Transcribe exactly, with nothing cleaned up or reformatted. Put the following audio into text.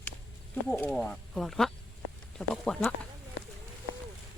คือบ่ออก ออกเนาะเดี๋ยวบ่ขวดเนาะ